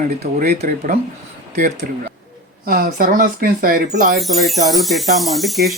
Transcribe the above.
நடித்த ஒரே திரைப்படம் தேர் திருவிழா. சரவணா ஸ்கிரீன்ஸ் தயாரிப்பில் 1968ஆம் ஆண்டு கே.